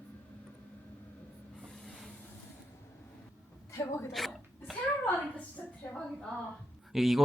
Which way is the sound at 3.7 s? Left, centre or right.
Left.